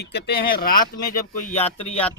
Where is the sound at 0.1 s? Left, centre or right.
Left.